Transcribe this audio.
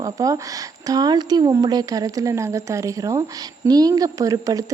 அப்பா தாழ்த்தி உம்முடைய கரத்தில் நாங்கள் தருகிறோம். நீங்கள் பொறுப்படுத்து.